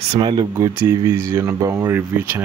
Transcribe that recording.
Smile Up Go TV is your number one review channel.